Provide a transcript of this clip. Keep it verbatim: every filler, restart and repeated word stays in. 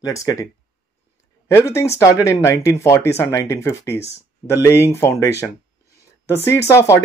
Let's get in. Everything started in nineteen forties and nineteen fifties, the laying foundation. The seeds of